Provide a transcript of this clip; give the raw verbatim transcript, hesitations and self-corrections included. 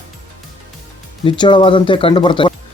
ನಿಚ್ಚಳವಾದಂತೆ ಕಂಡುಬರುತ್ತದೆ.